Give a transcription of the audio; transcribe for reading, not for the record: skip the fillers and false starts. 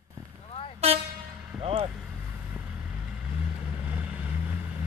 Давай. Давай.